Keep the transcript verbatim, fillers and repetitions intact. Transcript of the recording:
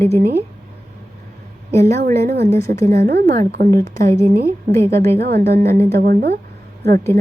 ಇದ್ದೀನಿ. ಎಲ್ಲ ಉಳ್ಳೆನೂ ಒಂದೇ ಸತಿ ನಾನು ಮಾಡ್ಕೊಂಡಿಡ್ತಾ ಇದ್ದೀನಿ. ಬೇಗ ಬೇಗ ಒಂದೊಂದನ್ನೇ ತಗೊಂಡು ರೊಟ್ಟಿನ.